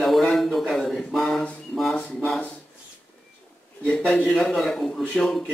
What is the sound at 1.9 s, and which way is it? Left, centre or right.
Speech, centre.